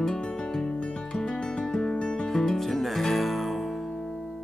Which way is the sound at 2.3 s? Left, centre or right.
Centre.